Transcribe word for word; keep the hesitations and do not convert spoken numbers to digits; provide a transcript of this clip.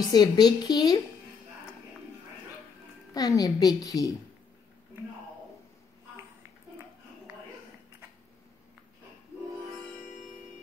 You see a big Q? Find me a big Q.